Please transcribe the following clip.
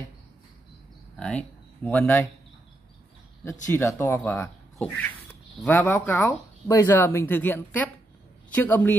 Đấy, nguồn đây rất chi là to và khủng. Và báo cáo bây giờ mình thực hiện test chiếc âm ly.